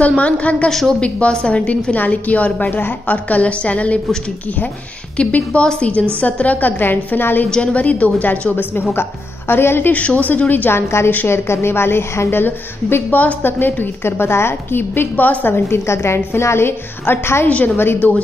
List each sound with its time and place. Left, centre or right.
0.2 s a woman's voice: left
0.7 s a woman's voice: centre
1.0 s a woman's voice: centre
5.1 s a woman's voice: left
7.4 s a woman's voice: centre
7.7 s a woman's voice: left
11.2 s a woman's voice: left
13.5 s a woman's voice: left
17.5 s a woman's voice: left